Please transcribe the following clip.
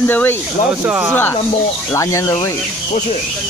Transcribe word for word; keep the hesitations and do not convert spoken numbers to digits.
的味，是吧？男人的味。不是。